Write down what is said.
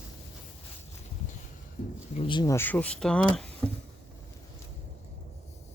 Godzina 6.